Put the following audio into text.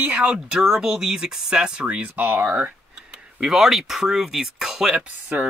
See how durable these accessories are. We've already proved these clips are